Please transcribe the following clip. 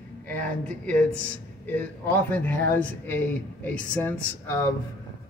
And it often has a sense of